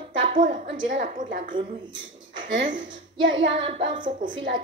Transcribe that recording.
Ta peau là, on dirait la peau de la grenouille. Hein? Il y a un faux profil là.